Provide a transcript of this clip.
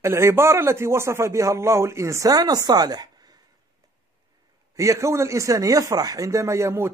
العبارة التي وصف بها الله الإنسان الصالح هي كون الإنسان يفرح عندما يموت.